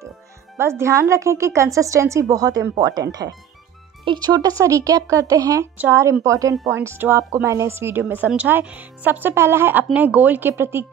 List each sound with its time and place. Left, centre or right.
0.6 s a woman's voice: centre